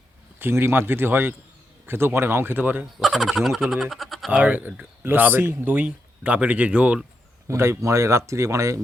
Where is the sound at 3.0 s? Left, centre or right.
Centre.